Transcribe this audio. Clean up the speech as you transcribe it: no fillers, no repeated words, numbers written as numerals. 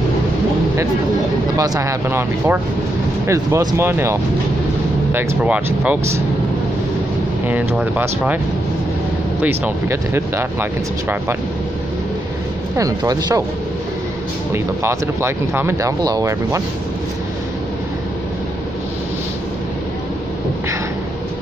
It's the bus I have been on before. It's the bus I'm on now. Thanks for watching, folks. Enjoy the bus ride. Please don't forget to hit that like and subscribe button. And enjoy the show. Leave a positive like and comment down below, everyone.